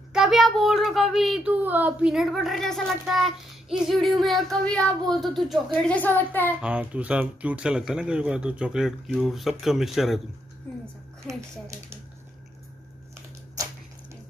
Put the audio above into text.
कभी आप बोल रहे हो कभी तू पीनट बटर जैसा लगता है इस वीडियो में, कभी आप बोलते हो तू चॉकलेट जैसा लगता है। हाँ, तू सब क्यूट सा लगता है ना कभी कभार, तो चॉकलेट क्यूब सबका मिक्सचर है तू। सबका मिक्सचर है।